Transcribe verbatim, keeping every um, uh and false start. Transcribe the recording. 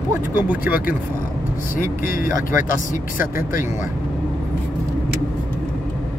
Posto de combustível aqui não falta. cinco, aqui vai estar cinco e setenta e um, é.